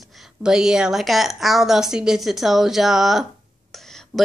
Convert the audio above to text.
But yeah, like I don't know if C-Mented told y'all. But